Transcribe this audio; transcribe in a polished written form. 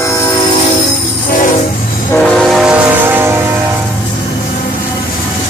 (no speech)